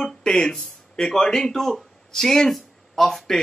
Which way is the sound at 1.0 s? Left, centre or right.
Centre.